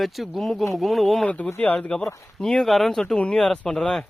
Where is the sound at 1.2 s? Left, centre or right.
Left.